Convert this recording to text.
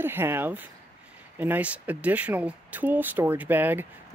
Have a nice additional tool storage bag.